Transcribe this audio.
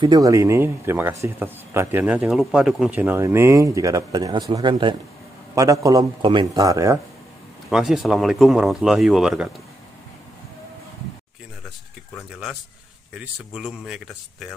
Video kali ini. Terima kasih atas perhatiannya. Jangan lupa dukung channel ini. Jika ada pertanyaan silahkan tanya pada kolom komentar ya. Terima kasih. Assalamualaikum warahmatullahi wabarakatuh. Mungkin ada sedikit kurang jelas. Jadi sebelumnya kita setel.